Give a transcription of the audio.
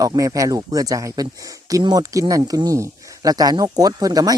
ออกแม่แพร่ลูกเพื่อจะให้เพิ่นกินมดกินนั่นกินนี่ แล้วก็นกกดเพิ่นก็มา